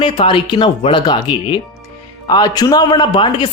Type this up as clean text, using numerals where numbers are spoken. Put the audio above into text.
ತಾರೀಕಿನ ಒಳಗಾಗಿ ಆ ಚುನಾವಣಾ ಬಾಂಡ್ಗೆ.